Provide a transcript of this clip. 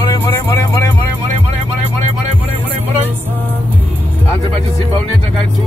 More more more more more more more more more more more more more. Anze pachizimba unoita.